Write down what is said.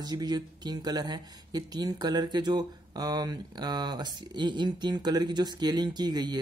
जो तीन कलर हैं, ये तीन कलर के जो इन तीन कलर की जो स्केलिंग की गई है।